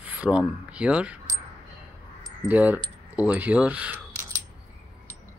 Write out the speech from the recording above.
From here, they are over here.